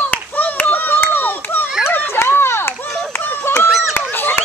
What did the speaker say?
Pull, pull, pull. Good job. Pull.